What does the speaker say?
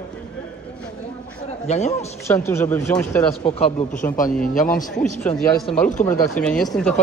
Ja nie mam sprzętu, żeby wziąć teraz po kablu, proszę pani. Ja mam swój sprzęt, ja jestem malutką redakcją, ja nie jestem TV.